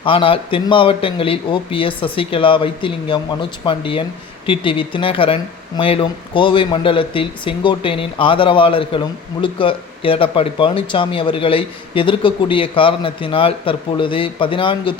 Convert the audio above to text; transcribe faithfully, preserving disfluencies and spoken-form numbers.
ஆனால் தென் மாவட்டங்களில் OPS, Sasikala, Vaithilingam, Manoj Pandian, TTV Dinakaran, மேலும் கோவை மண்டலத்தில் செங்கோட்டையனின் ஆதரவாளர்களும் முழுக்க எடப்பாடி பழனிசாமி அவர்களை எதிர்க்கக்கூடிய காரணத்தினால் தற்பொழுது பதினான்கு.